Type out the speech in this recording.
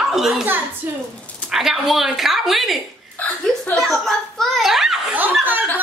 I got two. I got one. Kai winning. You spit on my foot. Oh my